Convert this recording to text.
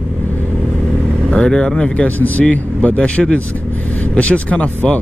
Right there, I don't know if you guys can see, but that shit's kind of fucked.